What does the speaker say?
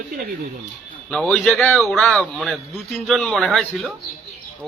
ব্যক্তি নাকি দুজন? না, ওই জায়গায় ওরা মানে দু তিনজন মনে হয় ছিল।